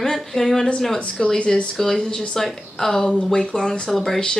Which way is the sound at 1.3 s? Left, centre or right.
Left.